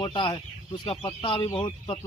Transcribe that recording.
मोटा है, उसका पत्ता भी बहुत पतला।